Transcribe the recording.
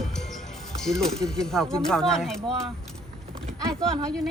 กินลูกกินกินข้าวกินข้าวไง ให้บ่ ไอ้ซ่อนเขาอยู่ใน